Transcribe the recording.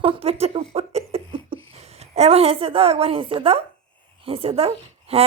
পেটের উপরে। এবার হেসে দাও, একবার হেসে দাও, হেসে দাও। হ্যাঁ।